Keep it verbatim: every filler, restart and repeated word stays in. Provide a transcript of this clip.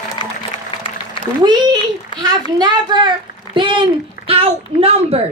We have never been outnumbered.